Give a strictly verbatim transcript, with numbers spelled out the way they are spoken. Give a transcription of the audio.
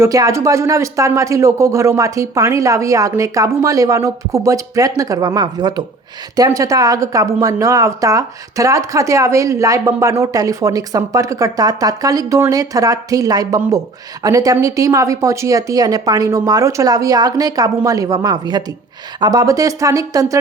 જોકે આજુબાજુના વિસ્તારમાંથી લોકો ઘરોમાંથી પાણી લાવી આગને કાબૂમાં લેવાનો ખૂબ જ પ્રયત્ન કરવામાં આવ્યો હતો. તેમ છતાં આગ કાબૂમાં ન આવતા થરાદ ખાતે આવેલ લાયબંબાનો ટેલિફોનિક સંપર્ક કરતા તાત્કાલિક ધોરણે થરાદથી લાયબંબો અને તેમની ટીમ આવી પહોંચી હતી અને પાણીનો મારો ચલાવી આગને કાબૂમાં લેવામાં આવી હતી. આ બાબતે સ્થાનિક તંત્ર